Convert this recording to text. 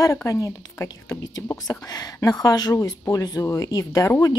Они идут в каких-то бьюти-боксах. Нахожу, использую и в дороге.